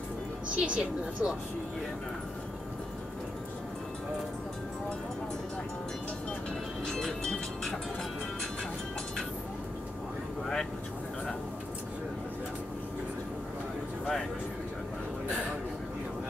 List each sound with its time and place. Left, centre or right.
0.6 s a woman's voice: right
6.9 s music: centre
10.4 s speech: centre